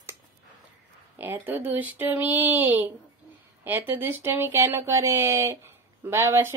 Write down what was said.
এত দুষ্টমি, এত দুষ্টমি কেন করে বাবা?